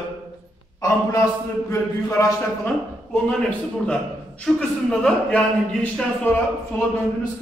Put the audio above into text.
Ambulanslı böyle büyük araçlar falan, onların hepsi burada. Şu kısımda da yani girişten sonra sola döndüğünüz